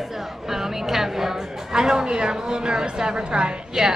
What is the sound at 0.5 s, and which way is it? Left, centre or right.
Speech, centre.